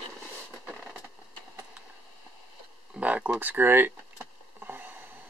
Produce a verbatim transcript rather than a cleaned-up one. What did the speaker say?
Back looks great.